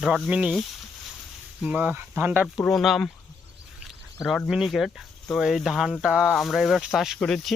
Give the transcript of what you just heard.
রডমিনি ধানটার পুরো নাম রড মিনিকেট। তো এই ধানটা আমরা এবার চাষ করেছি।